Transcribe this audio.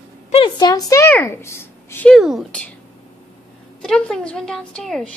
But it's downstairs. Shoot. The dumplings went downstairs.